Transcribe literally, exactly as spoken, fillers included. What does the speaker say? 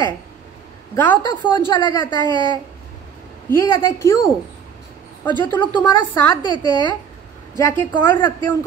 गांव तक फोन चला जाता है, ये जाता है, क्यों? और जो तुम लोग तुम्हारा साथ देते हैं, जाके कॉल रखते हैं, उनको।